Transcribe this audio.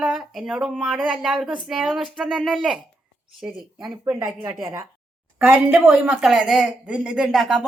എന്നോട് ഉമ്മാട് എല്ലാവർക്കും സ്നേഹം ഇഷ്ടം തന്നെയല്ലേ? ശരി, ഞാനിപ്പോൾ ഉണ്ടാക്കി കാട്ടി തരാം. കരണ്ട് പോയി മക്കളെ. അതെ, ഇത് ഉണ്ടാക്കാൻ.